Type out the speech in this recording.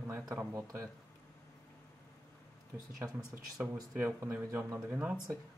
Это работает. То есть сейчас мы часовую стрелку наведем на 12.